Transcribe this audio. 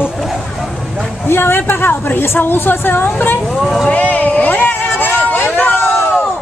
Y a ver para acá, pero ¿y ese abuso de ese hombre? Oye,